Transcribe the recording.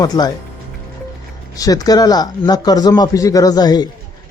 म्हटलं आहे. शेतकऱ्याला ना कर्जमाफीची गरज आहे.